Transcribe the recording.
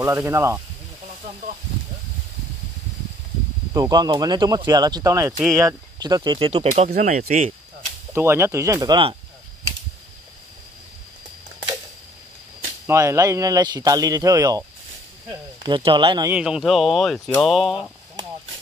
Là cái nào là tụ con còn cái này tôi mất tiền là chỉ tao này gì chỉ tao chế tụ phải có cái gì này gì tụ ở nhà tự nhiên phải có nè nói lấy xì ta li đi theo rồi giờ cho lấy nó yên rong theo rồi xíu.